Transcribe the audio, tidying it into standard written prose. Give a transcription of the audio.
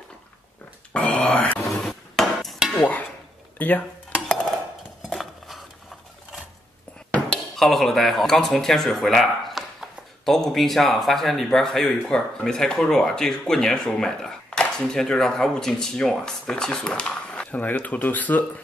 哎，哇，哎呀！Hello，大家好，刚从天水回来啊，捣鼓冰箱啊，发现里边还有一块梅菜扣肉啊，这个是过年时候买的，今天就让它物尽其用啊，死得其所。先来个土豆丝。